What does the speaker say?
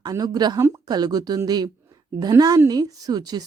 అనుగ్రహం కలుగుతుంది. ధనాన్ని సూచిస్తుంది.